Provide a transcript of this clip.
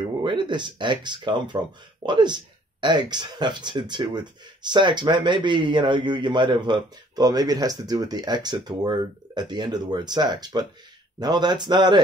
Where did this X come from? What does X have to do with sex? Maybe, you know, you might have thought maybe it has to do with the X at the end of the word sex, but no, that's not it.